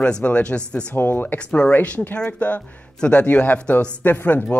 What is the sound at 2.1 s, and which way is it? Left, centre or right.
Speech, left.